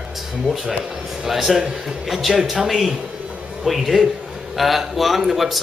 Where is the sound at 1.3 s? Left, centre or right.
Centre.